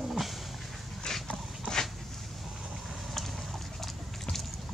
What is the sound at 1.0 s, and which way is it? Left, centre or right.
Dog, left.